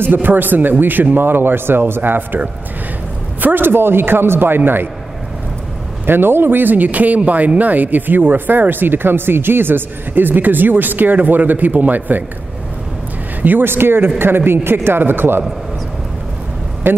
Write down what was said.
The person that we should model ourselves after. First of all, he comes by night. And the only reason you came by night, if you were a Pharisee, to come see Jesus is because you were scared of what other people might think. You were scared of kind of being kicked out of the club. And